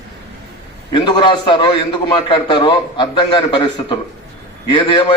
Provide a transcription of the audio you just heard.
ఎందుకు రాస్తారో, ఎందుకు మాట్లాడతారో అర్థం కాని పరిస్థితులు. ఏది ఏమైనా.